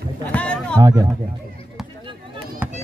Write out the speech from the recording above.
आ गया।